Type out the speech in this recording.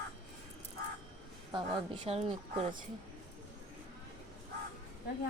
বাবা বিশাল মেঘ করেছে।